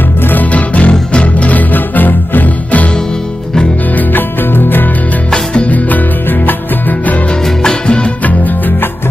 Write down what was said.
(no speech)